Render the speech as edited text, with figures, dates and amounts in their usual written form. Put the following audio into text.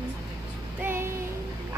Bang.